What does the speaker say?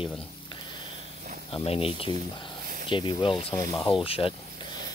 Even I may need to JB weld some of my holes shut.